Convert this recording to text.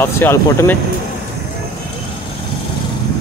सियालकोट में।